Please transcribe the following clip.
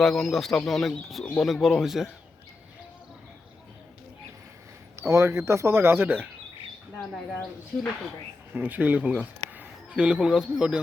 Dragon গাছটা আপনার অনেক অনেক বড় হয়েছে। আমার কি তেজপাতা গাছ এটা? না না, এটা শিউলি ফুল গাছ। শিউলি ফুল গাছ, শিউলি ফুল গাছ। অডিয়েন্স।